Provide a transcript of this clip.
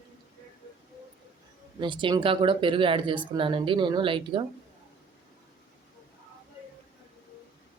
Next ఇంకా కూడా పెరుగు యాడ్ చేసుకున్నానండి నేను లైట్గా.